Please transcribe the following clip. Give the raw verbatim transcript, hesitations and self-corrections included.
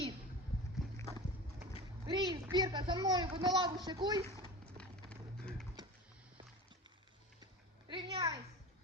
Рій, збірка, за мною в одну лаву шикуйсь. Рівняйсь.